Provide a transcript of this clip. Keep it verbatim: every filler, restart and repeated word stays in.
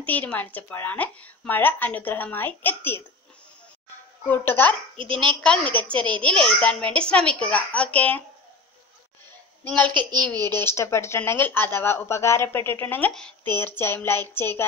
തീരുമാനിച്ചപ്പോഴാണ് മഴ അനുഗ്രഹമായി എത്തിയത്. കൂട്ടുകാർ ഇതിനേക്കാൾ മികച്ച രീതിയിൽ എഴുതാൻ വേണ്ടി ശ്രമിക്കുക. ഓക്കെ, നിങ്ങൾക്ക് ഈ വീഡിയോ ഇഷ്ടപ്പെട്ടിട്ടുണ്ടെങ്കിൽ അഥവാ ഉപകാരപ്പെട്ടിട്ടുണ്ടെങ്കിൽ തീർച്ചയായും ലൈക്ക് ചെയ്യുക.